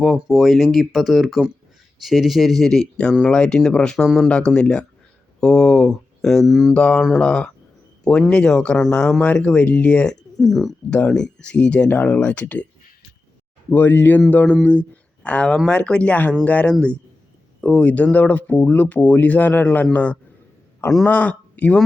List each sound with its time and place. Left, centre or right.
0.0 s speech: centre
4.3 s speech: centre
6.4 s speech: centre
6.7 s speech: centre
10.4 s speech: centre
10.9 s speech: centre
13.7 s speech: left